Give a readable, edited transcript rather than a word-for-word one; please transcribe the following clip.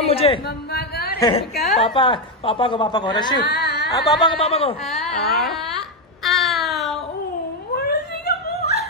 मुझे मम्मा को, पापा, पापा को, पापा को, रशी, पापा को, पापा को।